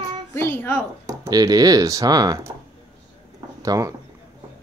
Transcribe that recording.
Really hard. It is, huh? Don't.